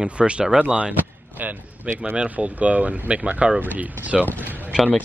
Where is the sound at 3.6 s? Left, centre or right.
Right.